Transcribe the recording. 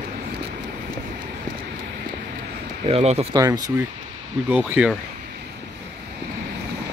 Yeah, a lot of times we go here.